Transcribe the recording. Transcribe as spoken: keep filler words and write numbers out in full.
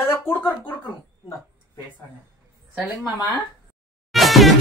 குடுக்குறோம் குடுக்குறோம். இந்தா, பேசுறாங்க. சொல்லுங்க மாமா.